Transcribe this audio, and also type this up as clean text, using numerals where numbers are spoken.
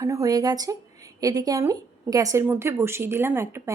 হয়ে গেছে। এদিকে আমি গ্যাসের মধ্যে বসিয়ে দিলাম একটা।